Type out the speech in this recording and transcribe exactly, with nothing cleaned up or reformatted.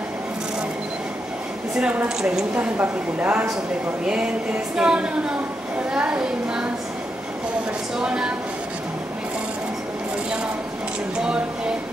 Muy contenta. ¿Hicieron algunas preguntas en particular sobre Corrientes? No, no, no, la verdad es más como persona, me cómo se desenvolvía más con deporte.